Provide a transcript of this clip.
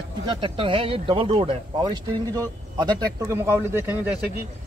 का ट्रैक्टर है ये डबल रोड है। पावर स्टीयरिंग की जो अदर ट्रैक्टर के मुकाबले देखेंगे, जैसे कि